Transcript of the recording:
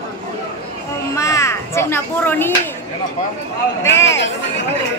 अमा जोंना बर'नि बेस्ट।